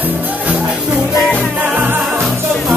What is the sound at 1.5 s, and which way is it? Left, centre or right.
Music, right.